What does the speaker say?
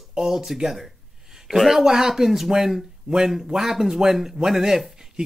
altogether. Because now what happens when and if he